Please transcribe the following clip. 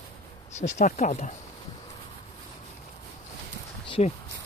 Si è staccata. Sì.